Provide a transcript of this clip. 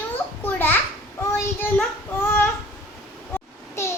ನೀವು ಕೂಡ ಇದನ್ನು.